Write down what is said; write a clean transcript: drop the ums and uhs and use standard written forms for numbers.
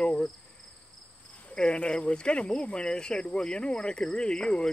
Over. And I was going to move them, and I said, well, you know what I could really use?